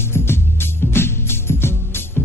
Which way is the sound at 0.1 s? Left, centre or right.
Left.